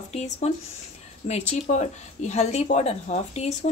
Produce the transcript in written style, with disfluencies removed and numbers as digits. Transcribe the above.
Teaspoon, मिर्ची powder, हल्दी powder half teaspoon.